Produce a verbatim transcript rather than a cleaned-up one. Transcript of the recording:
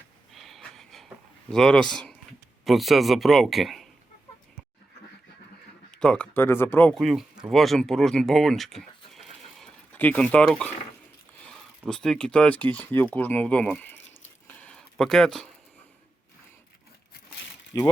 Зараз процес заправки. Так, перед заправкою важимо порожні балончики. Такий кантарок, простий китайський, є в кожного вдома. Пакет. І